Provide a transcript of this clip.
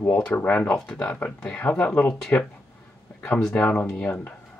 Walter Randolph did that, but they have that little tip that comes down on the end.